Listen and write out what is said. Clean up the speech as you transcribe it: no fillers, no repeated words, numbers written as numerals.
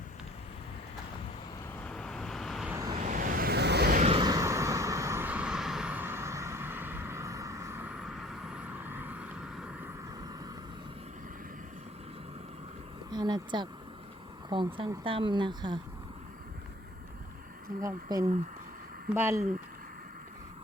อาณาจักร ของช่างตั้มนะคะ นี่ก็เป็น บ้าน